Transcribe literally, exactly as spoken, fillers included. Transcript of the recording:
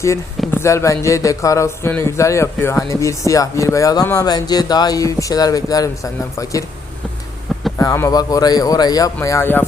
Güzel bence, dekorasyonu güzel yapıyor. Hani bir siyah bir beyaz ama bence daha iyi bir şeyler beklerdim senden fakir. Ha, ama bak orayı orayı yapma ya ya.